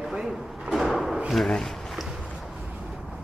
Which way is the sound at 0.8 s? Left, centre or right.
Centre.